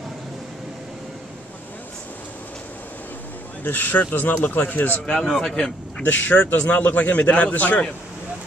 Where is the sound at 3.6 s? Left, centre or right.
Left.